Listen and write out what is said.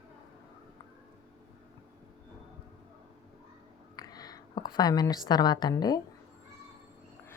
ఒక 5 మినిట్స్ తర్వాత అండి.